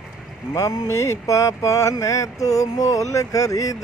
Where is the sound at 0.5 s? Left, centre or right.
Left.